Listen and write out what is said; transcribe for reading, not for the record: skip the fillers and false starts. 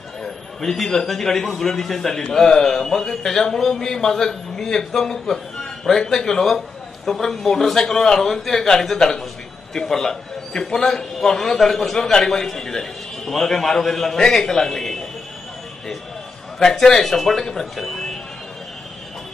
म्हणजे ती रत्नाची गाडी पण बुलेट दिशेने चालली होती. मग त्याच्यामुळं मी एकदम प्रयत्न केलो, तोपर्यंत मोटरसायकलवर अडवून ते गाडीचं धडक बसली टिप्परला. टिप्परला कॉर्नरला धडक बसल्यावर गाडी माझी फुलटी झाली. तुम्हाला काही मार वगैरे लागला? हे काय इथं लागलं की हे फ्रॅक्चर आहे, 100% फ्रॅक्चर आहे.